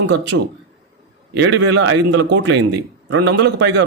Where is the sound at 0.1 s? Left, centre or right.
Right.